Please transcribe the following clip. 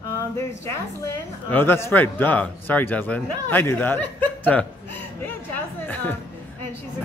There's Jaslyn. Oh, that's right. Duh. Sorry, Jaslyn. No. I knew that. Duh. Yeah, Jaslyn, and she's a